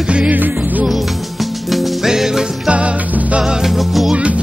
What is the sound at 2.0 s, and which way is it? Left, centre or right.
Music, centre.